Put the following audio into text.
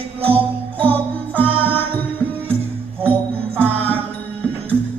กหลบคบฟัน คบฟัน